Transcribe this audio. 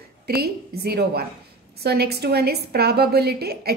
3 0 1. So next one is probability at